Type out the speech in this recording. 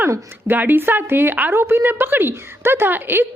ગાડી સાથે આરોપીને પકડી તથા એક.